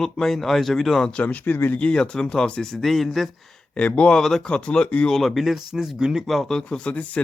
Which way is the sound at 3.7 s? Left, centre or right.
Left.